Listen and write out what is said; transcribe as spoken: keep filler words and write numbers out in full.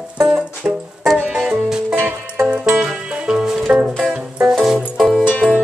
(no speech)